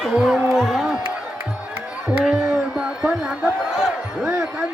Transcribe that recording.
โอ้นะ โอ้มาคอยหลังครับ แลกกัน